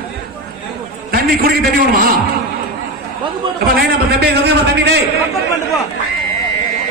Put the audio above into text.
தண்ணி குடிக்க தண்ணி வேணுமா? அப்ப லைன் அப்ப தம்பி, தண்ணி டேய்.